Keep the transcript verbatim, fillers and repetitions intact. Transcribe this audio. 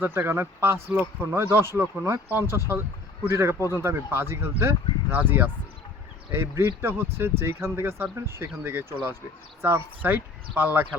টাকা নয়, পাঁচ লক্ষ নয়, দশ লক্ষ নয়, পঞ্চাশ হাজার কোটি টাকা পর্যন্ত আমি বাজি খেলতে রাজি আছি। এই ব্রিডটা হচ্ছে যেইখান থেকে ছাড়বেন সেখান থেকে চলে আসবে, চার সাইড পাল্লা খেলা।